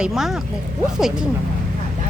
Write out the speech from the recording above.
มากเลยอู้สวยจริง